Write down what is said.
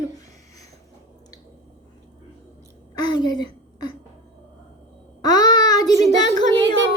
Aa, geldi. Aa, dibinden Şuradaki niye kanıyor.